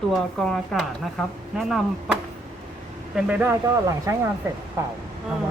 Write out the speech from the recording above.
ตัวกรองอากาศนะครับ แนะนำ เป็นไปได้ก็หลังใช้งานเสร็จเป่าทำ